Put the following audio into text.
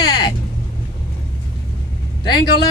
They ain't gonna let